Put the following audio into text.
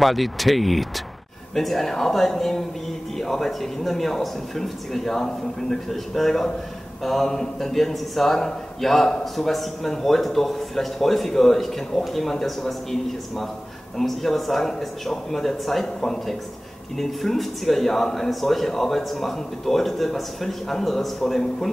Qualität. Wenn Sie eine Arbeit nehmen, wie die Arbeit hier hinter mir aus den 50er Jahren von Günter Kirchberger, dann werden Sie sagen, ja, sowas sieht man heute doch vielleicht häufiger. Ich kenne auch jemanden, der sowas Ähnliches macht. Da muss ich aber sagen, es ist auch immer der Zeitkontext. In den 50er Jahren eine solche Arbeit zu machen, bedeutete was völlig anderes vor dem